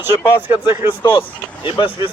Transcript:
Отже, Пасха – це Христос. І без Христа.